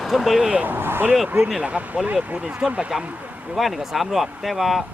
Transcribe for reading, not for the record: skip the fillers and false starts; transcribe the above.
ชน barrier ปูนนี่แหละครับ barrier ปูนนี่ชนประจำอยู่ว่านี่ก็สามรอบ แต่ว่า